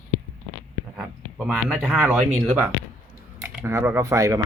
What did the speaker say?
นะครับ ประมาณน่าจะ500มิลหรือเปล่า นะครับแล้วก็ไฟประมาณ